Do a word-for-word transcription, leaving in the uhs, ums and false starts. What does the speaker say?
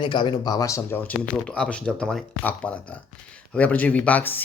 કાવ્યનો ભાવાર્થ સમજાવવાનો છે મિત્રો. તો આ પ્રશ્ન જવાબ તમારે આપવાના હતા. હવે આપણે જે વિભાગ.